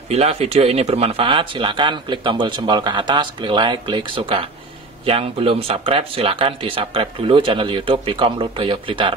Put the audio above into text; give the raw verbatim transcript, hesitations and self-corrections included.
Bila video ini bermanfaat, silahkan klik tombol jempol ke atas, klik like, klik suka. Yang belum subscribe, silahkan di subscribe dulu channel YouTube Fikom Lodoyo Blitar.